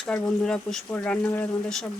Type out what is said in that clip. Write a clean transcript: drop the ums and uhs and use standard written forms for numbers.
নমস্কার বন্ধুরা, পুষ্পর রান্নাঘরে তোমাদের সব।